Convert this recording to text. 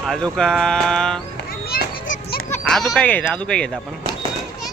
अजून काय घ्यायचं? अजून काय घ्यायचं आपण?